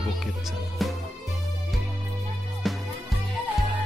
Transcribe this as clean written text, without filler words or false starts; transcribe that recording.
Bukit sana.